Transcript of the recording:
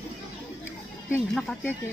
Tiag noj qab tiag ces.